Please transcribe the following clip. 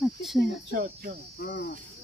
अच्छा। अच्छा। हाँ।